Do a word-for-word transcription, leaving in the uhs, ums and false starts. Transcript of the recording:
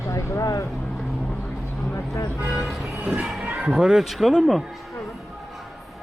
Saygılar, hürmetler. Yukarıya çıkalım mı? Çıkalım.